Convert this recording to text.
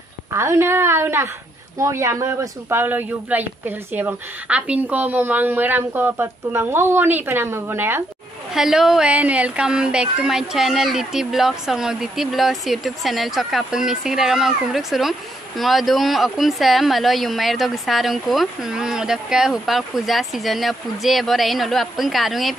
Auna, auna. Ngo yamé bí supaglo yubla yupkesel siyébong. Apin ko momang, méram ko patpumang, ngo oni ipénam bonai. Hello and welcome back to my channel Diti Vlogs. So ngo Diti Vlogs YouTube channel sokké appíng Mising réngamém kumríksudung. Ngo dung okum sé mélo yumair do gísadungku. Odokké supak puja season é puja eborai nolu appíng kadung.